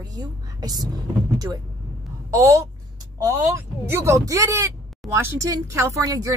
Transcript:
To you, do it. Oh, you go get it. Washington, California, you're